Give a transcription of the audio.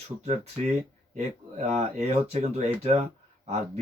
সূত্রের থ্রি এ হচ্ছে কিন্তু এইটা, আর।